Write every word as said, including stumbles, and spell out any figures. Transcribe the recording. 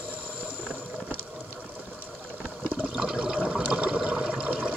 (no speech)